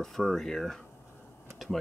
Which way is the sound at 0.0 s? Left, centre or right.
Centre.